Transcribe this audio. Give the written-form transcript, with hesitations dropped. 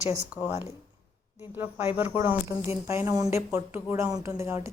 చేసుకోవాలి. దీంట్లో ఫైబర్ కూడా ఉంటుంది, దీనిపైన ఉండే పొట్టు కూడా ఉంటుంది కాబట్టి.